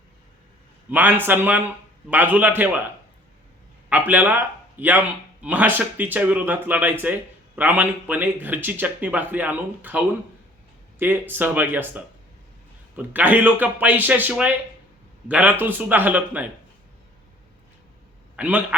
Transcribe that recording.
मान सन्मान बाजूला ठेवा, आपल्याला या महाशक्तीच्या विरोधात लढायचंय. प्रामाणिकपणे घरची चटणी भाकरी आणून खाऊन ते सहभागी असतात. पण काही लोक पैशाशिवाय घरातून सुद्धा हलत नाहीत. आणि मग.